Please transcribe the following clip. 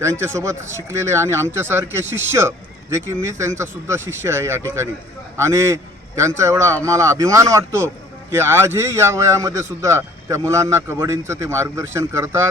त्यांच्यासोबत शिकलेले आणि आमच्यासारखे शिष्य, जे की मी त्यांचासुद्धा शिष्य आहे या ठिकाणी, आणि त्यांचा एवढा आम्हाला अभिमान वाटतो की आजही या वयामध्ये सुद्धा त्या मुलांना कबड्डीचं ते मार्गदर्शन करतात.